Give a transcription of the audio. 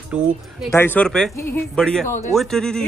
2 250 रुपये, बढ़िया। ओए तेरी।